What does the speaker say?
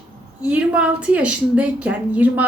26 yaşındayken 26